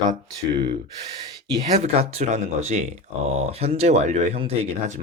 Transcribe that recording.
Got to. 이 have got to라는 것이 현재 완료의 형태이긴 하지만.